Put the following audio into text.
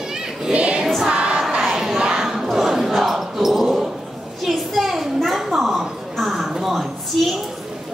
連車帶領吞落肚， 一生難忘阿妹情。